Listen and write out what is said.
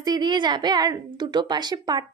দিয়ে দিয়ে যাবে। আর দুটো পাশে পাট।